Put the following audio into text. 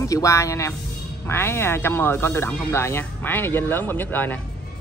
4,3 triệu nha anh em. Máy 110 con tự động không đời nha. Máy này dân lớn bơm nhất đời nè.